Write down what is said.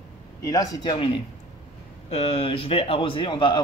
Et là, c'est terminé. Je vais arroser, on va